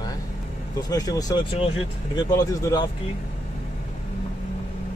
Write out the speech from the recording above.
To jsme ještě museli přeložit dvě palety z dodávky.